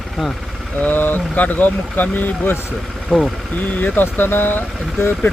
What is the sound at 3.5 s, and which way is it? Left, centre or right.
Speech, left.